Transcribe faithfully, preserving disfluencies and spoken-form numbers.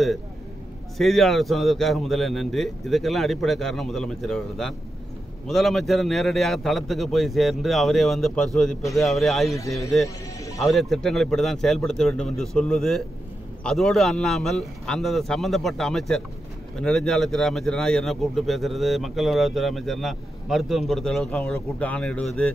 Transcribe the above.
செய்தியாளர் சொன்னதற்காக முதலில் நன்றி. இதுக்கெல்லாம் அடிப்படை காரணம் முதலமைச்சர் அவர்கள் தான். முதலமைச்சர் நேரடியாக தளத்துக்கு போய் சேர்ந்து அவரே வந்து பரிசோதிப்பது, அவரே ஆய்வு செய்வது, அவரே திட்டங்களை இப்படி தான் செயல்படுத்த வேண்டும் என்று சொல்வது, அதோடு அல்லாமல் அந்தந்த சம்பந்தப்பட்ட அமைச்சர், இப்போ நெடுஞ்சாலைத்துறை அமைச்சர்னா என்ன கூப்பிட்டு பேசுகிறது, மக்கள் நல்வாழ்வுத்துறை அமைச்சர்னா மருத்துவம் பொறுத்தளவுக்கு அவங்கள கூப்பிட்டு ஆணையிடுவது.